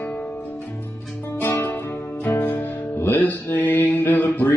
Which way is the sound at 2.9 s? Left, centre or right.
Left.